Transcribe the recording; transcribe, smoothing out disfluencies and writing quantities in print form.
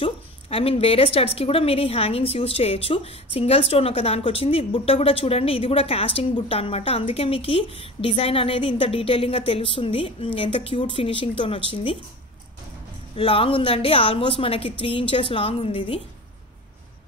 I mean వేరే స్టడ్స్కి కూడా మీరు ఈ హ్యాంగింగ్స్ యూస్ చేయొచ్చు. సింగిల్ స్టోన్ ఒక దానికి వచ్చింది. బుట్ట కూడా చూడండి, ఇది కూడా కాస్టింగ్ బుట్ట అనమాట. అందుకే మీకు ఈ డిజైన్ అనేది ఇంత డీటెయిలింగ్గా తెలుస్తుంది. ఎంత క్యూట్ ఫినిషింగ్తో వచ్చింది. లాంగ్ ఉందండి, ఆల్మోస్ట్ మనకి 3 ఇంచెస్ లాంగ్ ఉంది ఇది.